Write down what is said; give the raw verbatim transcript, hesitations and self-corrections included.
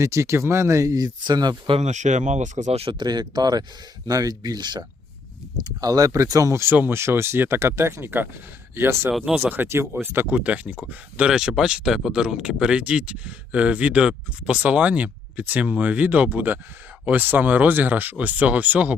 Не тільки в мене, і це, напевно, що я мало сказав, що три гектари, навіть більше. Але при цьому всьому, що ось є така техніка, я все одно захотів ось таку техніку. До речі, бачите подарунки? Перейдіть, е, відео в посиланні, під цим відео буде ось саме розіграш ось цього всього.